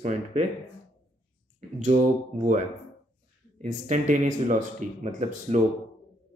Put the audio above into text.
Point पे जो वो है इंस्टेंटेनियस वेलोसिटी, मतलब स्लोप।